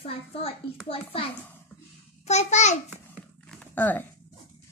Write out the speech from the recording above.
5, 4, 4, 5. 5, 5.